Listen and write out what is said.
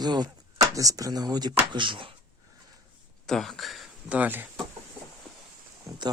Можливо, десь при нагоді покажу. Так, далі.